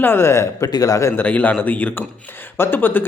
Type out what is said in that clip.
இல்லாத பெட்டிகளாக இந்த ரயிலானது இருக்கும். 10:10க்கு.